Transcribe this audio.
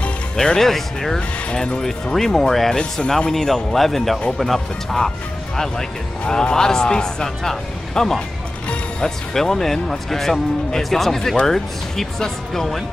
There it is. Right there. And we 3 more added, so now we need 11 to open up the top. I like it. A lot of spaces on top. Come on. Let's fill them in. Let's get some. Let's get some words. Keeps us going.